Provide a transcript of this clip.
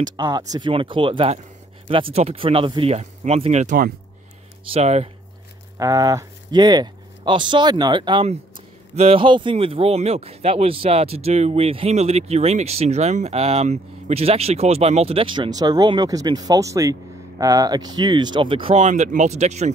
Arts, if you want to call it that. But that's a topic for another video, one thing at a time. So, yeah. Oh, side note, the whole thing with raw milk, that was to do with haemolytic uremic syndrome, which is actually caused by maltodextrin. So raw milk has been falsely accused of the crime that maltodextrin